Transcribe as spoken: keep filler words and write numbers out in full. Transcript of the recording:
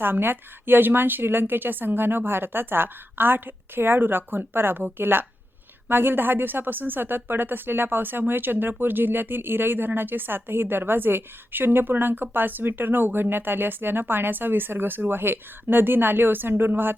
सामन्यात यजमान श्रीलंकेच्या संघानं भारताचा आठ खेळाडू राखून पराभव केला. मागील दहा दिवसापासून सतत पडत असलेल्या पावसामुळे चंद्रपूर जिल्ह्यातील इरई धरणाचे सातही दरवाजे शून्य पूर्णांक पाच मीटरनं उघडण्यात आले असल्यानं पाण्याचा विसर्ग सुरू आहे. नदी नाले ओसंडून वाहत.